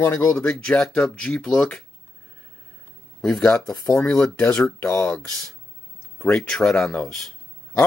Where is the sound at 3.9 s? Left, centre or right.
Left.